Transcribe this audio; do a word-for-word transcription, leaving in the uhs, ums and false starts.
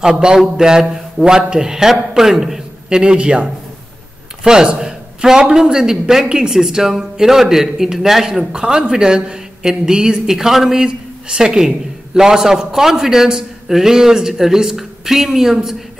about that what happened in Asia. First, problems in the banking system eroded international confidence in these economies. Second, loss of confidence raised risk premiums.